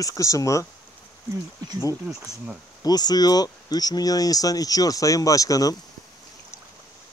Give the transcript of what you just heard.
Üst kısmı. 100, 200 metre üst kısımları. Bu suyu 3 milyon insan içiyor Sayın Başkanım.